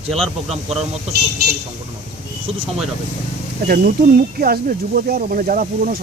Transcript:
জেলার প্রোগ্রাম করার মতো শক্তিশালী সংগঠন হচ্ছে, শুধু সময়ের অপেক্ষা। আচ্ছা, নতুন মুখ কি আসবে যুবতে আরও, মানে যারা পুরনো?